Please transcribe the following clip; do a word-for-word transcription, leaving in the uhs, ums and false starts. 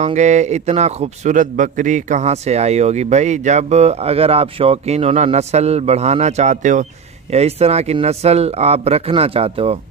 होंगे इतना खूबसूरत बकरी कहाँ से आई होगी। भाई जब अगर आप शौकीन हो ना, नस्ल बढ़ाना चाहते हो या इस तरह की नस्ल आप रखना चाहते हो।